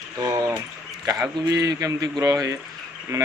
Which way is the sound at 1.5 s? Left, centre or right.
Right.